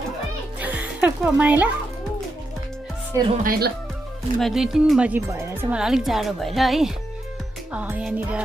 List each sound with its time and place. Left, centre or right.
0.6 s music: centre
3.4 s speech: right
4.4 s a woman's voice: centre